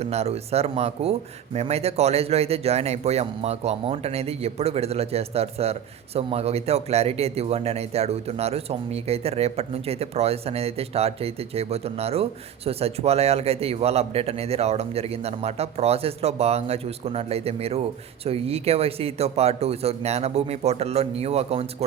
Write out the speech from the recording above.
Sir, మేమైతే కాలేజ్లో అయితే జాయిన్ అయిపోయాం, మాకు అమౌంట్ అనేది ఎప్పుడు విడుదల చేస్తారు సార్? సో మాకు అయితే ఒక క్లారిటీ అయితే ఇవ్వండి అని అయితే అడుగుతున్నారు. సో మీకైతే రేపటి నుంచి అయితే ప్రాసెస్ అనేది అయితే స్టార్ట్ అయితే చేయబోతున్నారు. సో సచివాలయాలకైతే ఇవాళ అప్డేట్ అనేది రావడం జరిగిందనమాట. ప్రాసెస్లో భాగంగా చూసుకున్నట్లయితే మీరు సో ఈకేవైసీతో పాటు సో జ్ఞానభూమి పోర్టల్లో న్యూ అకౌంట్స్ కూడా.